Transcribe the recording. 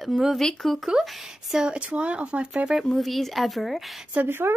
movie Coco. So it's one of my favorite movies ever. So before